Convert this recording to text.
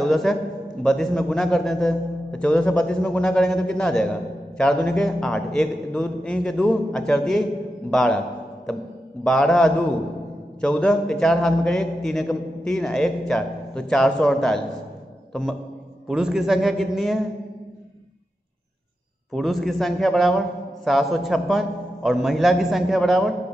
14 से 32 में गुना कर देते हैं, तो 14 से 32 में गुना करेंगे तो कितना आ जाएगा, 4 दूनी के 8, 1 दूनी के 2 और 4 दिए 12, तो 12 2 14 के 4 हाथ में करिए 3 1 3 1 4, तो 448। तो पुरुष की संख्या कितनी है, पुरुष की संख्या बराबर 756 और महिला की संख्या बराबर।